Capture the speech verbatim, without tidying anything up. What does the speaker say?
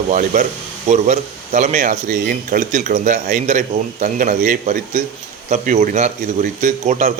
வாலிபர் ஒருவர் தலைமை ஆசிரியையின் கழுத்தில் கிடந்த ஐந்தரை பவுன் தங்க நகையை பறித்து தப்பி ஓடினார். இதுகுறித்து கோட்டார்.